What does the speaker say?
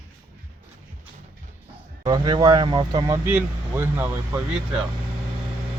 Прогріваємо автомобіль, вигнали повітря.